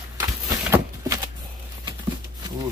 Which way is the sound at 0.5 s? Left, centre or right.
Centre.